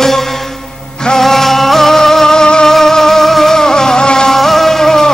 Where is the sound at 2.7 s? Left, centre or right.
Centre.